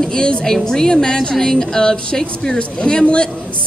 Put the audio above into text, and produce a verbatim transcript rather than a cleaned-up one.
Is a reimagining of Shakespeare's Hamlet.